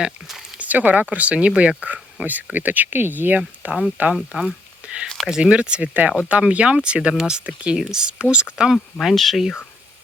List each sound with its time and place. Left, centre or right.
0.6 s speech: right
4.1 s speech: centre
7.1 s speech: centre
8.7 s speech: centre